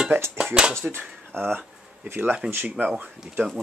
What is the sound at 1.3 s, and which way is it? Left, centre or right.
Speech, right.